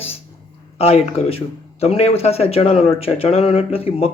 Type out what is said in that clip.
આ એડ કરું છું. તમને એવું થશે આ ચણાનો લોટ છે, ચણાનો લોટ નથી.